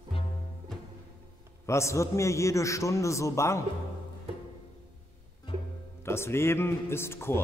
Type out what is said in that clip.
Was wird mir jede Stunde so bang? Das Leben ist kurz.